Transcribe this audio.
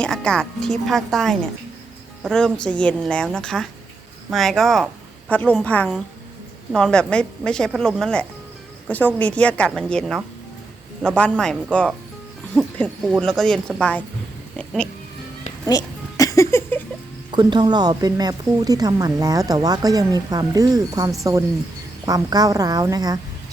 อากาศที่ภาคใต้เนี่ย เริ่มจะเย็นแล้วนะคะ ไม้ก็พัดลมพัง นอนแบบไม่ใช่พัดลมนั่นแหละ ก็โชคดีที่อากาศมันเย็นเนาะแล้วบ้านใหม่มันก็ เป็นปูนแล้วก็เย็นสบาย นี่นี่ นี่ คุณทองหล่อเป็นแมวผู้ที่ทำหมันแล้ว แต่ว่าก็ยังมีความดื้อความซน ความก้าวร้าวนะคะ